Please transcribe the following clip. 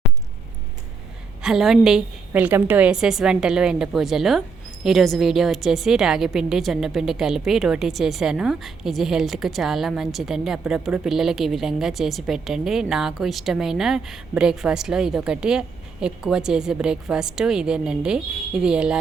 Hello అండి, welcome to SS వంటలు ఎండ పూజలు. ఈరోజు వీడియో వచ్చేసి రాగిపిండి జొన్నపిండి కలిపి రోటీ చేశాను. ఇది హెల్త్కు చాలా మంచిదండి. అప్పుడప్పుడు పిల్లలకి ఈ విధంగా చేసి పెట్టండి. నాకు ఇష్టమైన బ్రేక్ఫాస్ట్లో ఇదొకటి. ఎక్కువ చేసే బ్రేక్ఫాస్ట్ ఇదేనండి. ఇది ఎలా